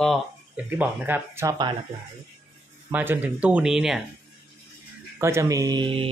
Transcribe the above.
ก็อย่างที่บอกนะครับชอบปลาหลากหลาย มาจนถึงตู้นี้เนี่ย ก็จะมี